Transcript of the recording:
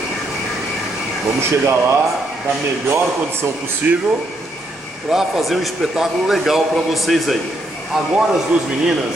Vamos chegar lá na melhor condição possível para fazer um espetáculo legal para vocês aí. Agora as duas meninas.